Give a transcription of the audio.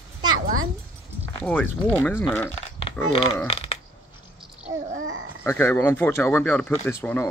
That one. Oh, it's warm, isn't it? Oh, Okay, well, unfortunately, I won't be able to put this one on.